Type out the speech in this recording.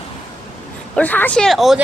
그리고 사실 어제.